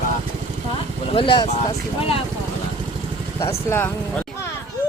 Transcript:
Wala, sa taas lang. Wala po. Taas lang.